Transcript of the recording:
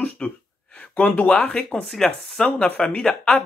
Quando há reconciliação na família, há